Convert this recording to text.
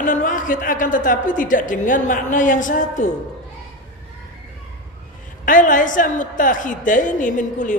Wahid, akan tetapi tidak dengan makna yang satu. Ay laisa muttakhidaini min kulli.